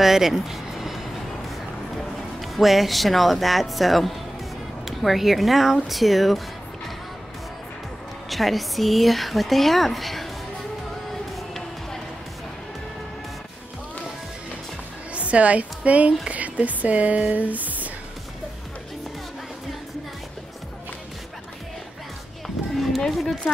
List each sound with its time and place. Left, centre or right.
0.0 s a sound: centre
2.4 s speech: centre
8.3 s speech: centre
11.3 s music: centre
15.1 s speech: right
22.8 s a sound: centre